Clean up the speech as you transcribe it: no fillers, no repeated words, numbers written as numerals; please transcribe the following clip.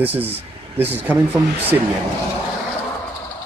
This is coming from Obsidian.